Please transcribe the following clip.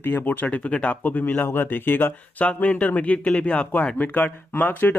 है, board certificate आपको भी मिला होगा, देखिएगा। साथ में इंटरमीडिएट के लिए भी आपको admit card, marksheet.